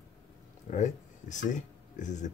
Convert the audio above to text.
Right? You see, this is the